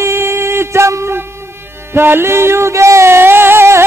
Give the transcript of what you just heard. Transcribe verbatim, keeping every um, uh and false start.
నీచం కలియుగే.